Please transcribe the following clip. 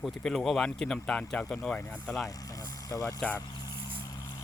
ผู้ที่เป็นโรคเบาหวานกินน้ำตาลจากต้นอ้อยเนี่ยอันตรายนะครับ แต่ว่าจาก